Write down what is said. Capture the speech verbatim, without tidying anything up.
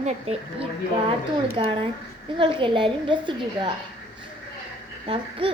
ഇന്നത്തെ ഈ കാർട്ടൂൺ കാണാൻ നിങ്ങൾക്കെല്ലാവരും രസിക്കുക. നമുക്ക്.